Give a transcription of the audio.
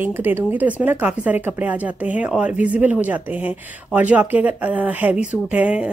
Link दे दूंगी। तो इसमें ना काफ़ी सारे कपड़े आ जाते हैं और विजिबल हो जाते हैं। और जो आपके अगर हैवी सूट है।